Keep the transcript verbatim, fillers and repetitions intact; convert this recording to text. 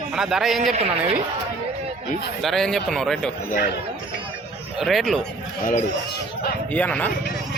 అన్న, ధర ఏం చెప్తున్నాను ఇవి? ధర ఏం చెప్తున్నావు? రేటు, రేట్లు ఇయ్యనా?